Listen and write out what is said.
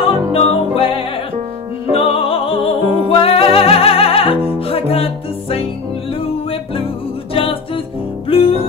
Nowhere, nowhere. I got the St. Louis blues, just as blue.